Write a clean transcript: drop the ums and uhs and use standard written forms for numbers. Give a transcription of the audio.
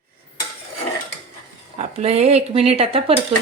आपलं हे 1 मिनिट आता परतून.